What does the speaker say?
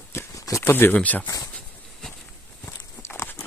Зараз подивимося.